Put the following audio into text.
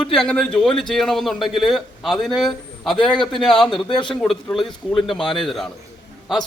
അങ്ങനെ ഒരു ജോലി ചെയ്യണമെന്നുണ്ടെങ്കിൽ അതിന് അദ്ദേഹത്തിന് ആ നിർദ്ദേശം കൊടുത്തിട്ടുള്ളത് ഈ സ്കൂളിന്റെ മാനേജരാണ്. ആ.